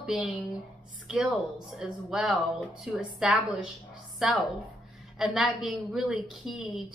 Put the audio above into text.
Being skills as well to establish self, and that being really key.